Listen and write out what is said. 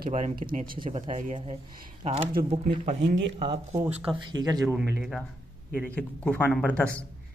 के बारे में कितने अच्छे से बताया गया है। आप जो बुक में पढ़ेंगे आपको उसका फिगर जरूर मिलेगा। ये देखिए गुफा नंबर 10।